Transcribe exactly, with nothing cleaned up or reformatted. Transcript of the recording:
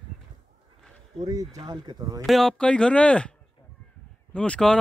पूरी जाल के तरह। ये आपका ही घर है? नमस्कार।